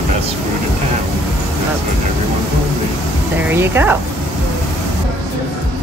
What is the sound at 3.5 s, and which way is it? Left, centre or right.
Speech, centre.